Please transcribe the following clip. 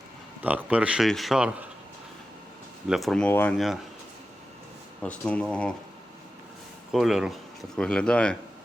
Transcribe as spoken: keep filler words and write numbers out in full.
Так, перший шар для формування основного кольору так виглядає.